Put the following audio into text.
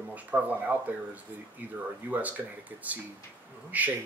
The most prevalent out there is either a U.S. Connecticut seed, Shade.